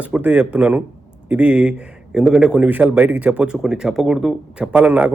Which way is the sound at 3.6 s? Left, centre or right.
Centre.